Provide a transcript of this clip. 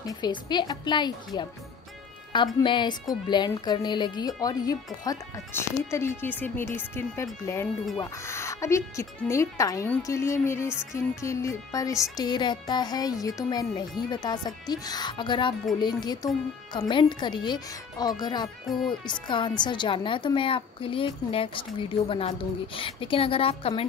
अपने फेस पे अप्लाई किया। अब मैं इसको ब्लेंड करने लगी और ये बहुत अच्छे तरीके से मेरी स्किन पे ब्लेंड हुआ। अब ये कितने टाइम के लिए मेरे स्किन के लिए पर स्टे रहता है ये तो मैं नहीं बता सकती। अगर आप बोलेंगे तो कमेंट करिए, और अगर आपको इसका आंसर जानना है तो मैं आपके लिए एक नेक्स्ट वीडियो बना दूँगी। लेकिन अगर आप कमेंट